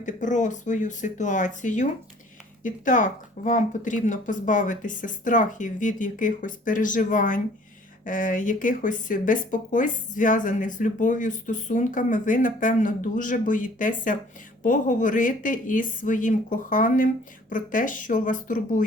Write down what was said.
Про свою ситуацію. І так, вам потрібно позбавитися страхів від якихось переживань, якихось безпокойств, зв'язаних з любов'ю, стосунками. Ви, напевно, дуже боїтеся поговорити із своїм коханим про те, що вас турбує.